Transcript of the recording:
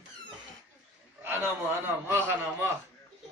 Anam anam ah anam ah.